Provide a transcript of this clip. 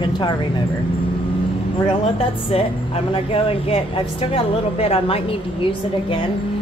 Tar remover. We're gonna let that sit. I'm gonna go and get, I've still got a little bit, I might need to use it again.